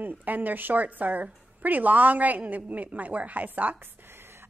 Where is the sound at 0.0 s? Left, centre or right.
Right.